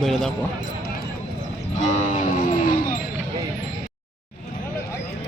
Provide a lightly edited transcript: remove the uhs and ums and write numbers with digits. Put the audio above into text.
बैल दाखवा.